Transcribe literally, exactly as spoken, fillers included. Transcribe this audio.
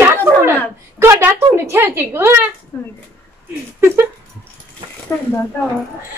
Có đã tuần thì theo chị cứ.